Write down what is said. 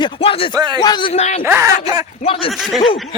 What is this? What is this, man? What is this?